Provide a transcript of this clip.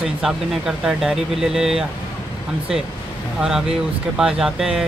तो इंसाफ भी नहीं करता है, डायरी भी ले लिया हमसे और अभी उसके पास जाते हैं।